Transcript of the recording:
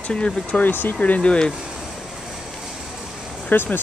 Turn your Victoria's Secret into a Christmas.